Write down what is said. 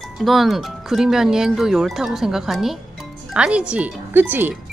넌 그리미 언니 행동이 옳다고 생각하니? 아니지, 그치?